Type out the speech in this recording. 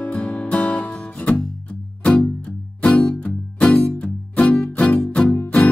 (no speech)